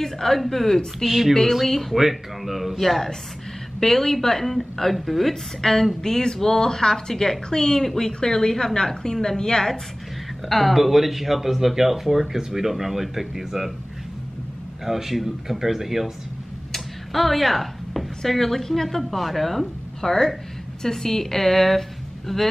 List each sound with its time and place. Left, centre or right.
0.0 s a woman's voice: centre
0.9 s a woman's voice: centre
10.5 s speech: centre
14.9 s speech: centre